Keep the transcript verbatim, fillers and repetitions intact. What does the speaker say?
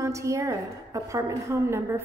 Montierra, apartment home number.